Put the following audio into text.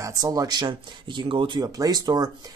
Selection. You can go to your Play Store.